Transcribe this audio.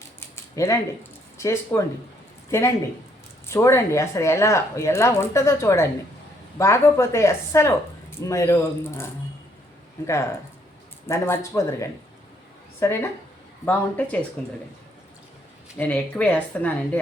వినండి, చేసుకోండి, తినండి, చూడండి అసలు ఎలా ఎలా ఉంటుందో చూడండి. బాగోపోతే అస్సలు మీరు ఇంకా దాన్ని మర్చిపోదురు కానీ, సరేనా? బాగుంటే చేసుకుందరు కానీ. నేను ఎక్కువ వేస్తున్నానండి.